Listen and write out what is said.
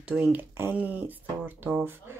doing any sort of